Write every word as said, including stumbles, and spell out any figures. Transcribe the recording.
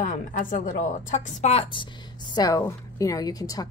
Um, as a little tuck spot. So, you know, you can tuck